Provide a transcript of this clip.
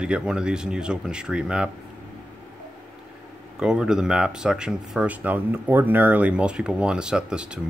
To get one of these and use OpenStreetMap. Go over to the map section first. Now, ordinarily, most people want to set this to